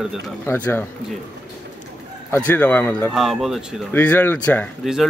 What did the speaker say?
कर देता। अच्छा जी, अच्छी दवा है मतलब। हाँ, बहुत अच्छी दवा, रिजल्ट अच्छा है। रिजल्ट।